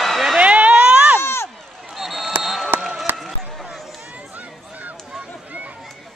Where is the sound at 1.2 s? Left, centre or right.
Left.